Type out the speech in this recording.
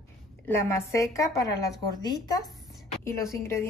La maseca para las gorditas y los ingredientes.